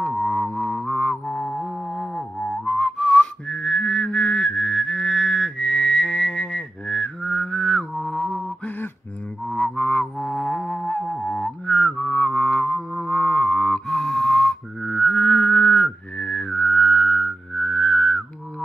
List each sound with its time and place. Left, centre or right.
0.0 s music: centre
0.5 s music: left
1.6 s music: centre
1.9 s whistling: centre
7.9 s mantra: centre
8.6 s a sound: left
9.6 s music: left; by 13.1 s centre
13.1 s music: centre